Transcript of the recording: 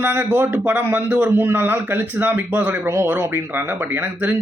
நாங்கள் கோட் படம் வந்து ஒரு 3-4 நாள் கழிச்சு தான் பிக் பாஸோடைய ப்ரோமோ வரும் அப்படின்றாங்க. பட் எனக்கு தெரிஞ்சு.